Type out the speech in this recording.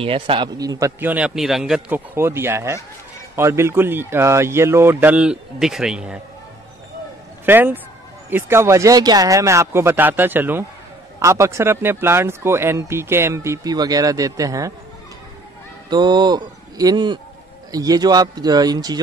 है। इन पत्तियों ने अपनी रंगत को खो दिया है और बिल्कुल येलो डल दिख रही हैं। फ्रेंड्स, इसका वजह क्या है मैं आपको बताता चलूं। आप अक्सर अपने प्लांट्स को NPK, MPP वगैरह देते हैं, तो ये जो आप इन चीज़ों